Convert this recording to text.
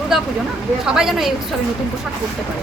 দুর্গা পুজো না, সবাই যেন এই উৎসবে নতুন পোশাক পরতে পারে।